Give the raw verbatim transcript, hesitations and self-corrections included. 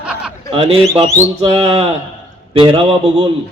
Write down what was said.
आणि बापूंचा पेहरावा बघून.